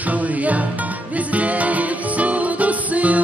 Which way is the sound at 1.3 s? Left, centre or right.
Right.